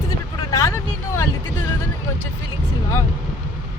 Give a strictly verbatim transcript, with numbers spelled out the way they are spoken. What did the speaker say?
ಬಿಟ್ಬಿಡು. ನಾನು ನೀನು ಅಲ್ಲಿ ಇದ್ದಿದ್ದು ನಿಮ್ಗೆ ಒಂಚೂರು ಫೀಲಿಂಗ್ಸ್ ಇಲ್ವಾ?